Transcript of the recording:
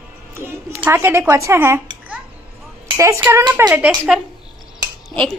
खा के देखो, अच्छा है। टेस्ट करो ना, पहले टेस्ट कर। एक।